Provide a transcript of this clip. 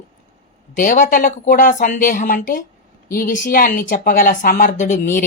దేవతలకు కూడా సందేహమంటే ఈ విషయాన్ని చెప్పగల సమర్థుడు మీరే.